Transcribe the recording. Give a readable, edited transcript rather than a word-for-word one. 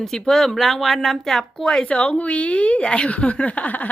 สิเพิ่มรางวัลนำจับกล้วยสองหวียายพูดว่า